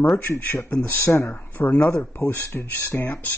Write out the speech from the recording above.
Merchant ship in the center for another postage stamp.